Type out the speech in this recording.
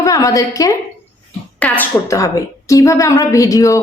আমাদেরকে কাজ করতে হবে, কিভাবে আমরা ভিডিও।